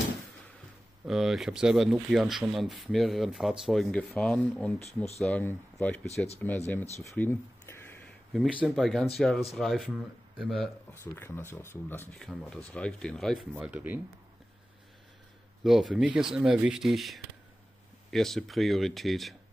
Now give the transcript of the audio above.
Ich habe selber Nokian schon an mehreren Fahrzeugen gefahren und muss sagen, war ich bis jetzt immer sehr mit zufrieden. Für mich sind bei Ganzjahresreifen immer, ach so, ich kann das ja auch so lassen, ich kann mal den Reifen mal drehen. So, für mich ist immer wichtig, erste Priorität.